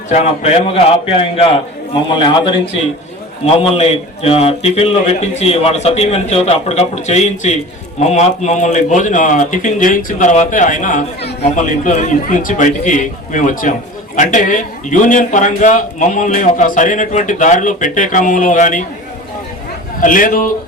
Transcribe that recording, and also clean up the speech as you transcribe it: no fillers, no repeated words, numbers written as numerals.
చాలా ప్రేమగా ఆప్యాయంగా మమ్మల్ని ఆదరించి మమ్మల్ని టిఫిన్లో పెట్టించి వాళ్ళ సతీమణి చేత అప్పటికప్పుడు చేయించి మమ్మల్ని టిఫిన్ చేయించిన తర్వాతే ఆయన మమ్మల్ని ఇంటి నుంచి బయటికి మేము వచ్చాము. అంటే యూనియన్ పరంగా మమ్మల్ని ఒక సరైనటువంటి దారిలో పెట్టే క్రమంలో కానీ లేదు.